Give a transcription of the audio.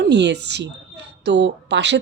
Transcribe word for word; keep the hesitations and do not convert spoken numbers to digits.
নিয়ে এসেছি। তো পাশে।